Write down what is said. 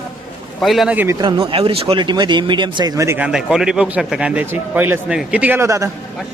पहिला नग आहे मित्रांनो, ॲव्हरेज क्वालिटीमध्ये, मीडियम साईजमध्ये कांदा आहे. क्वालिटी बघू शकता कांद्याची. पहिलाच नग आहे. किती गेलो दादा?